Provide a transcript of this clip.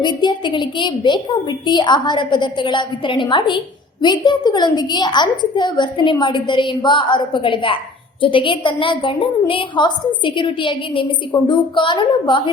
ವಿದ್ಯಾರ್ಥಿಗಳಿಗೆ ಬೇಕಾಬಿಟ್ಟಿ ಆಹಾರ ಪದಾರ್ಥಗಳ ವಿತರಣೆ ಮಾಡಿ ವಿದ್ಯಾರ್ಥಿಗಳೊಂದಿಗೆ ಅನುಚಿತ ವರ್ತನೆ ಮಾಡಿದ್ದಾರೆ ಎಂಬ ಆರೋಪಗಳಿವೆ. ಜೊತೆಗೆ ತನ್ನ ಗಂಡನನ್ನೇ ಹಾಸ್ಟೆಲ್ ಸೆಕ್ಯೂರಿಟಿಯಾಗಿ ನೇಮಿಸಿಕೊಂಡು ಕಾನೂನು ಬಾಹಿರ.